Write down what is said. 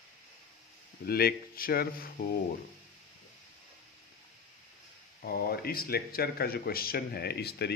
Lecture 4। और इस lecture का जो क्वेश्चन है इस तरीके।